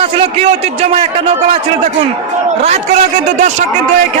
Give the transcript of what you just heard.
ছিল কি ঐতিহ্যময় একটা নৌকা ছিল দেখুন, রাত করে কিন্তু দর্শক কিন্তু এই।